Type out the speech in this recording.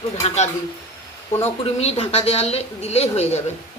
একটু ঢাকা দিই, 15-20 মিনিট ঢাকা দিলেই হয়ে যাবে।